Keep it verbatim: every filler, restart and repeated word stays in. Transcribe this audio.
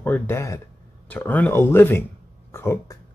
Or dad to earn a living, cook.